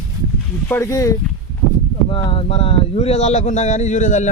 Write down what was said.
ఇప్పటికీ మన యూరియా చల్లకున్నా కానీ యూరియా చల్లిన.